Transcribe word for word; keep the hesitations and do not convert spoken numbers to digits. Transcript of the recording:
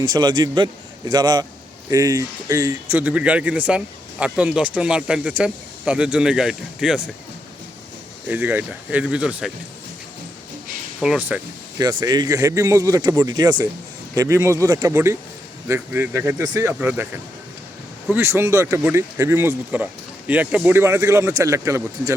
ইনশাল্লাহ জিতবেন। যারা এই এই চোদ্দো ফিট গাড়ি কিনতে চান, আট টন দশ টন মাল টানতে চান, তাদের জন্য এই গাড়িটা, ঠিক আছে। এই যে গাড়িটা, এই যে ভিতর side, floor side, ঠিক আছে। এই হেভি মজবুত একটা বডি, ঠিক আছে, হেভি মজবুত একটা বডি দেখাইতেছি, আপনারা দেখেন। খুবই সুন্দর একটা বডি, হেভি মজবুত করা। এই একটা বডি বানাতে গেলে আপনার চার লাখ টাকা লাগবে, তিন চার।